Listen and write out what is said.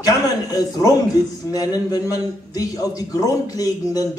Kann man es Rumsitzen nennen, wenn man sich auf die grundlegenden